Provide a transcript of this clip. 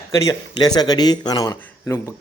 கடிக்க லேசாக கடி, வேணாம் வேணாம். இன்னும்.